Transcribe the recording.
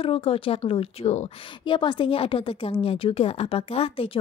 Seru, kocak, lucu. Ya pastinya ada tegangnya juga. Apakah Tejo